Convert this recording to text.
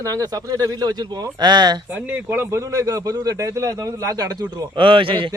நாங்க செப்பரேட்டா வீட்ல வச்சிருப்போம். தண்ணி குளம் பெருவுற டயத்துல அதை வந்து லாக் அடைச்சு விட்டுருவோம். ஓ சரி.